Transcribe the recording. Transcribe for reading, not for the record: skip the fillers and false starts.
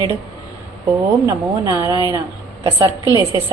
ఓం నమో నారాయణ ఒక సర్కిల్ వేసేసాను.